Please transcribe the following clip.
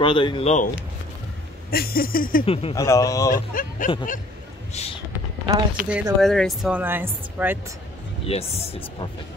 Brother-in-law. Hello. Today the weather is so nice, right? Yes, it's perfect.